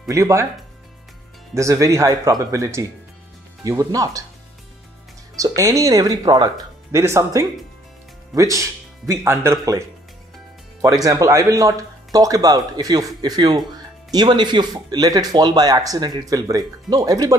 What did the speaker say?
Will you buy? There's a very high probability you would not. So any and every product, there is something which we underplay. For example, I will not talk about even if you let it fall by accident, it will break. No, everybody